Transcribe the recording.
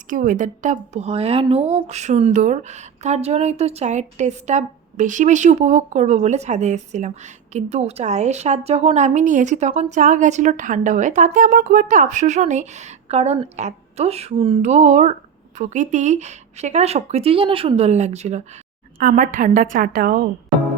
আজকে ওয়েদারটা ভয়ানক সুন্দর, তার জন্যই তো চায়ের টেস্টটা বেশি বেশি উপভোগ করবো বলে ছাদে এসেছিলাম। কিন্তু চায়ের স্বাদ যখন আমি নিয়েছি তখন চা গেছিলো ঠান্ডা হয়ে, তাতে আমার খুব একটা আফসোসও নেই, কারণ এত সুন্দর প্রকৃতি, সেখানে সব কিছুই যেন সুন্দর লাগছিলো, আমার ঠান্ডা চাটাও।